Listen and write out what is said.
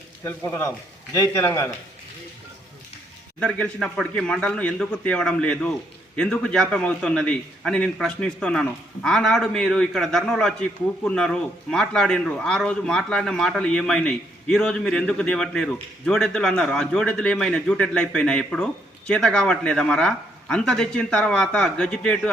తెలుపుకుంటున్నాము. జై తెలంగాణ. ఇద్దరు గెలిచినప్పటికీ మండలను ఎందుకు తేవడం లేదు, ఎందుకు జాప్యం అవుతున్నది అని నేను ప్రశ్నిస్తున్నాను. ఆనాడు మీరు ఇక్కడ ధర్నాలో వచ్చి కూకున్నారు, మాట్లాడినరు. ఆ రోజు మాట్లాడిన మాటలు ఏమైనాయి? ఈ రోజు మీరు ఎందుకు తేవట్లేరు? జోడెద్దులు అన్నారు, ఆ జోడెద్దులు ఏమైనా జూటెద్దులు అయిపోయినాయి? ఎప్పుడు చేత కావట్లేదా? మరా అంత తెచ్చిన తర్వాత గజిటేటు.